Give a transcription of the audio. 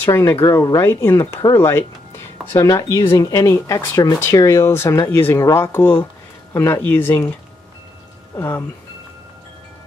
Trying to grow right in the perlite, so I'm not using any extra materials. I'm not using rock wool. I'm not using